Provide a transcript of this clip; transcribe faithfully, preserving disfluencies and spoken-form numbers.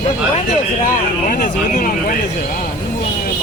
அரியணை ஏறும் அன்புருவே.